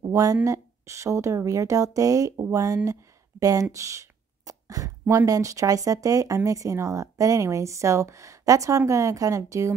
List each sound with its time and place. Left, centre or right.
0.1 s speech: right
3.7 s a sound: right
5.0 s speech: right